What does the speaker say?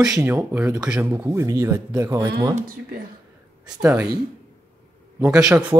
Chignon, que j'aime beaucoup, Émilie va être d'accord avec moi. Super. Starry. Donc à chaque fois,